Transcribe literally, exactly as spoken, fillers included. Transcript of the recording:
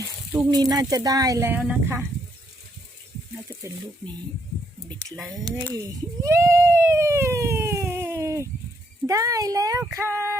ลูกนี้น่าจะได้แล้วนะคะ น่าจะเป็นลูกนี้ บิดเลย เย้ ได้แล้วค่ะ